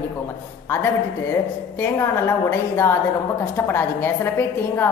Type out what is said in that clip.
பண்ணிக்கோங்க. அதை விட்டுட்டு தேங்காய் நல்லா உடையுதா அது ரொம்ப கஷ்டப்படாதீங்க. சில பேர் தேங்காய்